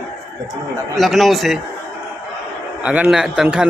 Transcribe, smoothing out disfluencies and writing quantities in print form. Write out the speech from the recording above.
लखनऊ से। अगर तनख्वाह।